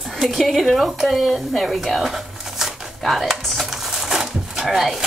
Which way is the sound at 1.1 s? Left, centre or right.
Centre.